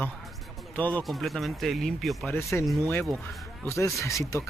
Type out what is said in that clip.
Todo completamente limpio, parece nuevo. Ustedes si tocan